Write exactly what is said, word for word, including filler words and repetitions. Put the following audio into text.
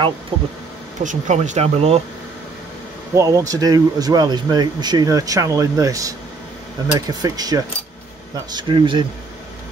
Out, put the put some comments down below. What I want to do as well is make machine a channel in this and make a fixture that screws in.